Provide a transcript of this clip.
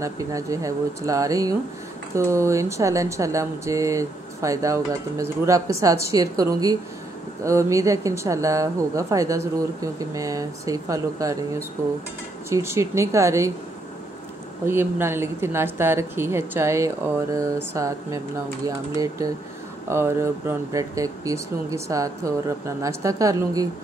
पीना जो है वो चला रही हूँ। तो इंशाल्लाह मुझे फ़ायदा होगा तो मैं ज़रूर आपके साथ शेयर करूँगी। उम्मीद है कि इंशाल्लाह होगा फ़ायदा ज़रूर, क्योंकि मैं सही फॉलो कर रही हूँ उसको, चीट शीट नहीं कर रही। और ये बनाने लगी थी नाश्ता, रखी है चाय और साथ में बनाऊँगी आमलेट और ब्राउन ब्रेड का एक पीस लूँगी साथ और अपना नाश्ता कर लूँगी।